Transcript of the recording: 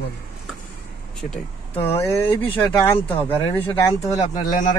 সেটাই। তো এই বিষয়টা আনতে হবে, আর এই বিষয়টা আনতে হলে আপনার লেনার।